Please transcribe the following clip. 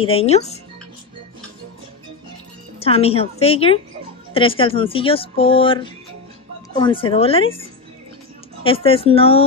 Navideños. Tommy Hilfiger, tres calzoncillos por $11. Este es no.